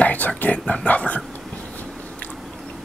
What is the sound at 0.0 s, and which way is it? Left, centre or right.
Speech, left.